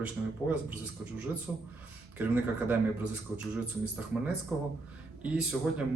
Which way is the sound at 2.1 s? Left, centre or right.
Centre.